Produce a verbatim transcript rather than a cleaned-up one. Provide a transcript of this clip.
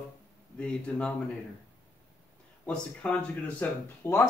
the denominator. What's the conjugate of seven plus